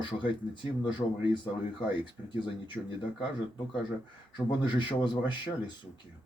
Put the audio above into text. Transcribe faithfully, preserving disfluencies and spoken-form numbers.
Що геть не цим ножом різали, хай експертиза нічого не докаже, ну, каже, щоб вони ж ще возвращали, суки.